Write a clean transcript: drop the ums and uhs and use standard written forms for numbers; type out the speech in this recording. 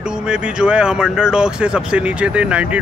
में भी जो है हम अंडरडॉग से सबसे नीचे थे, 92।